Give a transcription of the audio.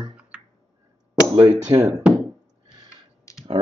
Lay 10. All